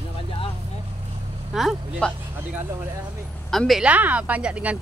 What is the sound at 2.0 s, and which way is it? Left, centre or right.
Speech, centre.